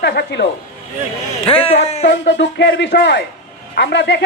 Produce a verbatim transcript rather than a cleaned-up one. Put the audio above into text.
প্রত্যাশা ছিল, কিন্তু অত্যন্ত দুঃখের বিষয় আমরা দেখে।